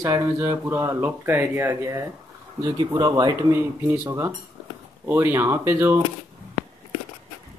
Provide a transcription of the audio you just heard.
Side में जो है पूरा लॉफ्ट का एरिया आ गया है, जो कि पूरा वाइट में फिनिश होगा। और यहाँ पे जो।